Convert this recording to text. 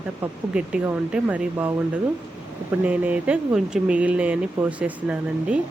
పప్పు గట్టిగా ఉంటే మరీ బాగుండదు. ఇప్పుడు నేనైతే కొంచెం మిగిలినవన్నీ పోసేస్తున్నానండి.